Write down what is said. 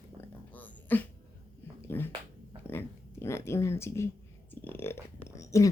Tingnan, tingnan, tingnan, tingnan, sige. Sige.